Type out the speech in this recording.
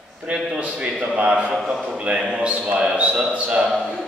Pred to sveto mašo pa poglejmo svoja srca.